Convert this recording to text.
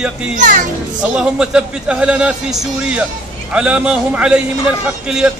اليقين. اللهم ثبت أهلنا في سوريا على ما هم عليه من الحق اليقين.